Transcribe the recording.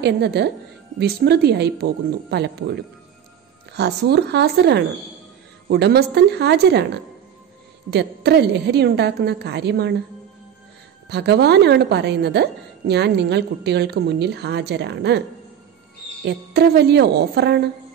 എന്നത് വിസ്മൃതിയായി പോകുന്നു പലപ്പോഴും. ഹസൂർ ഹാസറാണ്, ഉടമസ്ഥൻ ഹാജരാണ്. ഇതെത്ര ലഹരി ഉണ്ടാക്കുന്ന കാര്യമാണ്. ഭഗവാനാണ് പറയുന്നത്, ഞാൻ നിങ്ങൾ കുട്ടികൾക്ക് മുന്നിൽ ഹാജരാണ്. എത്ര വലിയ ഓഫറാണ്.